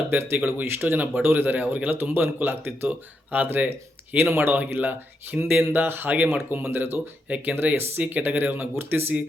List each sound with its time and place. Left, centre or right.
0.1 s speech: right
5.8 s speech: right
7.3 s speech: right